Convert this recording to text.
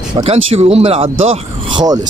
ما كانش بيقوم من على الظهر خالص.